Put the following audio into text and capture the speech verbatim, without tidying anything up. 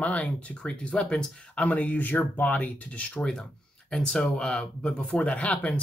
Mind to create these weapons. I'm gonna use your body to destroy them. And so, uh, but before that happens,